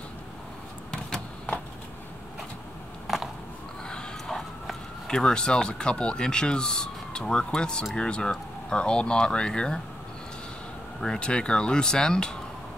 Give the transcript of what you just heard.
Give ourselves a couple inches to work with. So here's our old knot right here. We're going to take our loose end.